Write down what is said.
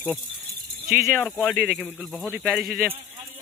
चीज़ें और क्वालिटी देखें, बिल्कुल बहुत ही प्यारी चीज़ें।